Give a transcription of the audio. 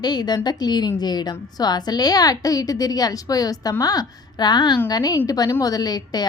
ఇదంతా క్లీనింగ్ చేయడం. సో అసలే అటు ఇటు తిరిగి అలసిపోయి వస్తామా, రాగానే ఇంటి పని మొదలెట్టే.